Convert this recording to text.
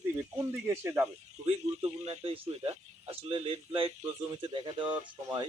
দিবে, কোন দিকে সে যাবে? খুবই গুরুত্বপূর্ণ একটা ইস্যু এটা। আসলে লেট ব্লাইট জমিতে দেখা দেওয়ার সময়।